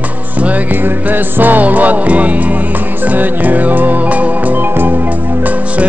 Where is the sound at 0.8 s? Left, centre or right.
Right.